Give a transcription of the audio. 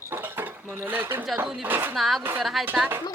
म्हणून लय तुमच्या दोन्ही बी सुना अगोदर हायता.